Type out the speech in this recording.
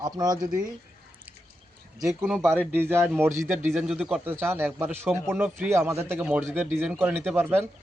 আপনারা যদি যে কোনো বাড়ির ডিজাইন, মসজিদের ডিজাইন যদি করতে চান, একবারে সম্পূর্ণ ফ্রি আমাদের থেকে মসজিদের ডিজাইন করে নিতে পারবেন।